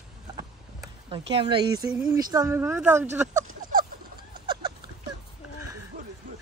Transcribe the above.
Camera is English.